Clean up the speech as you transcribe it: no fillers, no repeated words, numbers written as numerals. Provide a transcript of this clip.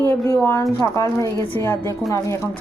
Everyone, সকাল হয়ে গেছে আর দেখুন আমি এখন।